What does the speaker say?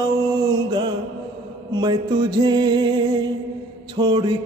मैं तुझे छोड़।